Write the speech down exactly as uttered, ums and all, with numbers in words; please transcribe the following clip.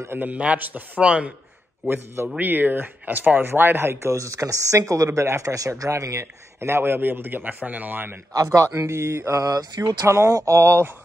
And then match the front with the rear. As far as ride height goes, it's gonna sink a little bit after I start driving it, and that way I'll be able to get my front in alignment. I've gotten the uh, fuel tunnel all